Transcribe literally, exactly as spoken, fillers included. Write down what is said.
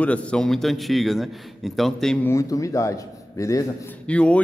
São muito antigas, né? Então tem muita umidade, beleza? E hoje